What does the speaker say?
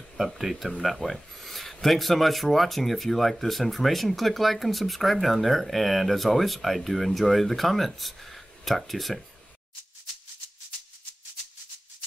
update them that way. Thanks so much for watching. If you like this information, click like and subscribe down there. And as always, I do enjoy the comments. Talk to you soon.